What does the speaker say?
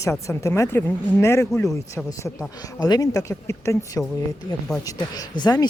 Сантиметрів, не регулюється висота, але він так як підтанцьовує, як бачите. Замість